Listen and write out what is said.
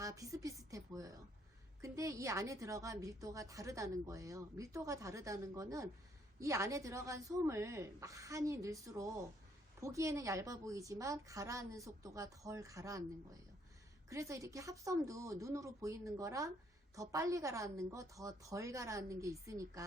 비슷비슷해 보여요. 근데 이 안에 들어간 밀도가 다르다는 거예요. 밀도가 다르다는 거는 이 안에 들어간 솜을 많이 넣을수록 보기에는 얇아 보이지만 가라앉는 속도가 덜 가라앉는 거예요. 그래서 이렇게 합섬도 눈으로 보이는 거랑 더 빨리 가라앉는 거, 더 덜 가라앉는 게 있으니까.